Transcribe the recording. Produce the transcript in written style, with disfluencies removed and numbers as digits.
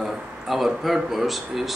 Our purpose is